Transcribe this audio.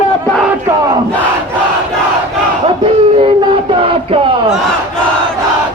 ঢাকা, দিল্লি না ঢাকা।